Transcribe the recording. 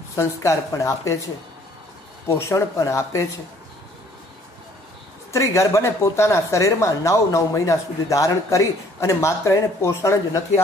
સંસ્કાર પણ આપે છે, પોષણ પણ આપે છે. સ્ત્રી ગર્ભને પોતાના શરીરમાં 9 9 મહિના સુધી ધારણ કરી અને માત્ર એને પોષણ જ નથી.